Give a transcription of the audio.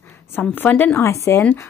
some fondant icing.